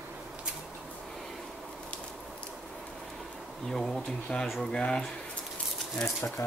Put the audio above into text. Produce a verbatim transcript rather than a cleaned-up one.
E eu vou tentar jogar esta